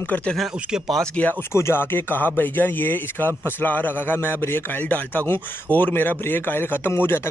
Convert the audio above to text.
करते हैं, उसके पास गया, उसको जाके कहा भाईजान ये इसका मसला आ रहा है, मैं ब्रेक ऑयल डालता हूँ और मेरा ब्रेक ऑयल ख़त्म हो जाता।